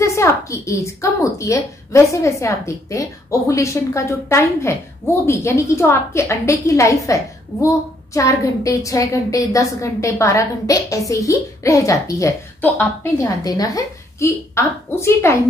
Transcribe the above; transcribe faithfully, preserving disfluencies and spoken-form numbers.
जैसे आपकी एज कम होती है वैसे वैसे आप देखते हैं ओवुलेशन का जो टाइम है वो भी, यानी कि जो आपके अंडे की लाइफ है वो चार घंटे, छह घंटे, दस घंटे, बारह घंटे ऐसे ही रह जाती है। तो आपने ध्यान देना है कि आप उसी टाइम।